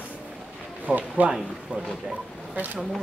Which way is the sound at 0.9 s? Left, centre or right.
Right.